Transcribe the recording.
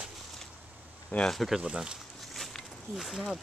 Yeah, who cares about that? He's not.